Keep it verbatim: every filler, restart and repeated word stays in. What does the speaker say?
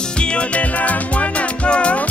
Yolela mwanango.